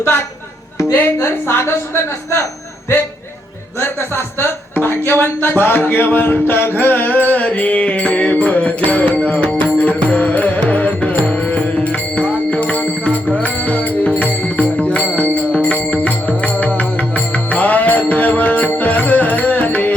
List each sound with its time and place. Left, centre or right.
0.9 s a woman's voice: left
3.8 s speech: left
13.3 s music: left